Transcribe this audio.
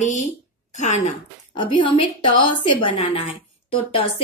खाना। अभी हमें ट से बनाना है, तो ट से।